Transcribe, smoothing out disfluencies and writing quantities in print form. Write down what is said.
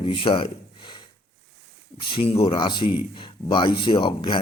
বিষয় সিংহ রাশি 22শে অগ্রহায়ণ।